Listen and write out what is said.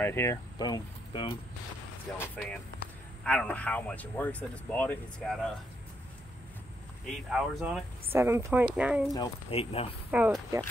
Right here, boom, boom. It's got a little fan. I don't know how much it works. I just bought it. It's got 8 hours on it. 7.9. Nope, 8 now. Oh, yeah.